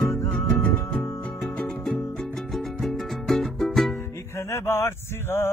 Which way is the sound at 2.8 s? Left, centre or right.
Centre.